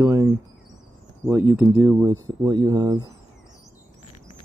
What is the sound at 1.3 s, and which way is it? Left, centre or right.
Speech, centre.